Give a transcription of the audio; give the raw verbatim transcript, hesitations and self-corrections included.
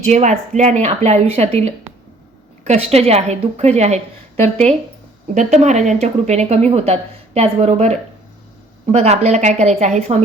जे वाचल्याने आपल्या आयुष्यातील कष्ट जे आहेत, दुःख जे आहेत, तर ते दत्त महाराजांच्या कृपेने कमी होतात. त्याचबरोबर बघा, आपल्याला काय करायचं आहे, स्वामी.